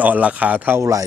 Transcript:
อนราคาเท่าไหร่